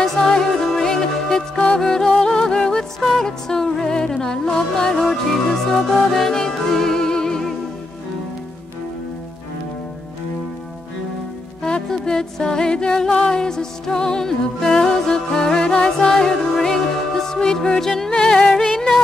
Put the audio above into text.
I hear them ring. It's covered all over with scarlet so red, and I love my Lord Jesus above anything. At the bedside there lies a stone, the bells of paradise, I hear them ring. The sweet Virgin Mary.